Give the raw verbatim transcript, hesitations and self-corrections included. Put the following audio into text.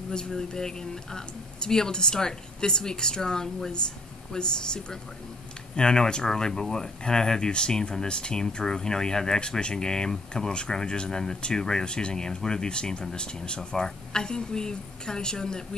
Was really big, and um, to be able to start this week strong was was super important. And I know it's early, but what kind of have you seen from this team through? You know, you had the exhibition game, a couple of scrimmages, and then the two regular season games. What have you seen from this team so far? I think we've kind of shown that we.